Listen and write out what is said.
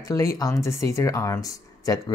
Directly on the scissor arms that